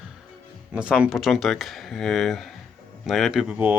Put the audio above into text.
Na sam początek najlepiej by było